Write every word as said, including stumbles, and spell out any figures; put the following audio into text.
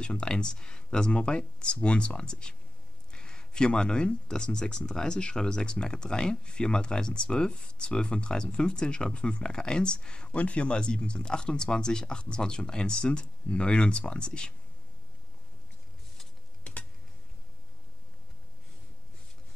Und eins, da sind wir bei zweiundzwanzig. vier mal neun, das sind sechsunddreißig, schreibe sechs, merke drei, vier mal drei sind zwölf, zwölf und drei sind fünfzehn, schreibe fünf, merke eins und vier mal sieben sind achtundzwanzig, achtundzwanzig und eins sind neunundzwanzig.